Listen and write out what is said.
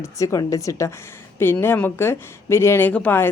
അടിച്ച് കൊണ്ടുവച്ചിട്ടാ. പിന്നെ നമുക്ക് ബിരിയാണിക്ക് പായസം.